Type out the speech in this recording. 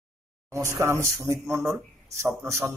নমস্কার, আমি সুমিত মণ্ডল, স্বপ্ন।